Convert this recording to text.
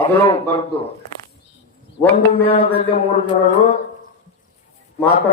ಅದನ್ನು ಬರೆದು ಒಂದು ಮೇಳದಲ್ಲಿ ಮೂರು ಜನರು ಮಾತ್ರ.